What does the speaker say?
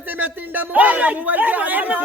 তিনটা mobile. Mobile.